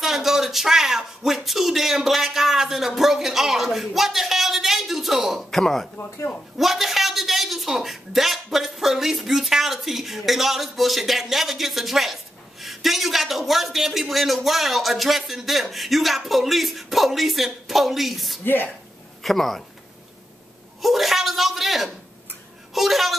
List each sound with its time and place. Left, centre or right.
0.0 s a man's voice: centre
18.4 s speech: left
19.2 s a man's voice: centre
20.8 s a man's voice: centre